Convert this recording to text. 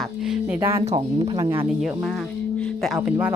ในด้านของพลังงานเนี่ยเยอะมาก แต่เอาเป็นว่า